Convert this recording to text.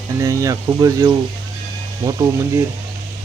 અને અહીંયા ખૂબ જ એવું મોટું મંદિર.